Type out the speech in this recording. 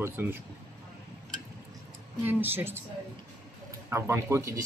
Оценочку. Наверное, 6. А в Бангкоке.